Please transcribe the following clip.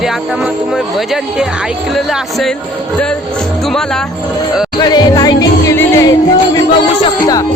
ते आता मग तुम्ही भजन ते ऐकलेलं असेल तर तुम्हाला कडे लाइटिंग केलेली आहे, ते तुम्ही बघू शकता.